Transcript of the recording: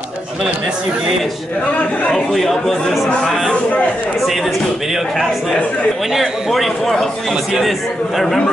I'm gonna miss you, Gage. Hopefully you upload this in time. Save this to a video capsule. When you're 44, hopefully you see this and remember.